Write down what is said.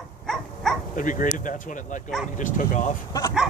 That'd be great if that's when it let go and he just took off.